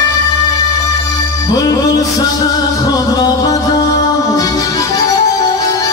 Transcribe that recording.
بلبل سند خود را بدم.